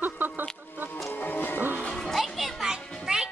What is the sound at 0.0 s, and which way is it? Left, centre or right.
Chicken, right.